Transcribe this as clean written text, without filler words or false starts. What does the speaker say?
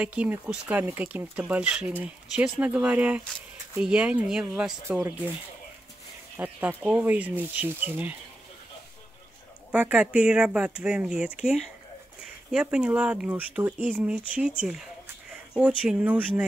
Такими кусками какими-то большими. Честно говоря, я не в восторге от такого измельчителя. Пока перерабатываем ветки, я поняла одно, что измельчитель очень нужная.